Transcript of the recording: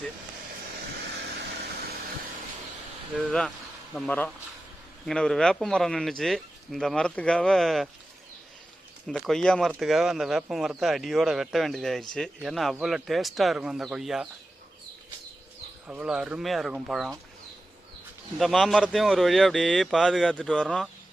இதுதான் இந்த மரம். இங்கே ஒரு வேப்ப மரம் நின்றுச்சு. இந்த மரத்துக்காக, இந்த கொய்யா மரத்துக்காக அந்த வேப்ப மரத்தை அடியோடு வெட்ட வேண்டியதாயிடுச்சு. ஏன்னா அவ்வளோ டேஸ்ட்டாக இருக்கும் அந்த கொய்யா, அவ்வளோ அருமையாக இருக்கும் பழம். இந்த மாமரத்தையும் ஒரு வழியாக அப்படியே பாதுகாத்துட்டு வர்றோம்.